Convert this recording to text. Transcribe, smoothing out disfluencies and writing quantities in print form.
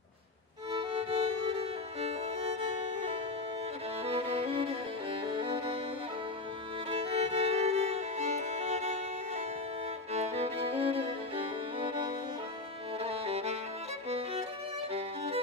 (no speech)